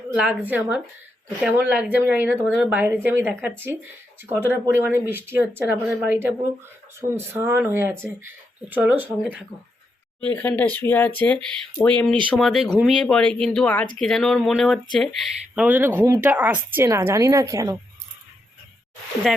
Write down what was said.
লাগছে আমার। তো কেমন লাগছে আমি জানি না, তোমাদের বাইরে যে আমি দেখাচ্ছি যে কতটা পরিমাণে বৃষ্টি হচ্ছে আর আমাদের বাড়িটা পুরো শুনশান হয়ে আছে। তো চলো সঙ্গে থাকো। এখানটায় শুয়ে আছে, ও এমনি সময়তে ঘুমিয়ে পড়ে, কিন্তু আজকে যেন ওর মনে হচ্ছে আর ওর যেন ঘুমটা আসছে না, জানি না কেন। দেখ।